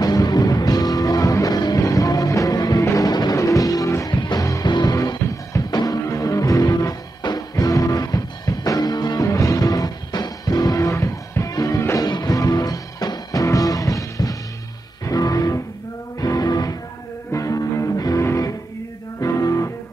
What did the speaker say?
You know it doesn't matter if you don't give.